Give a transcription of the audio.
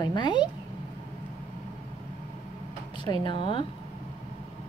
วยไหม สวยเนาะ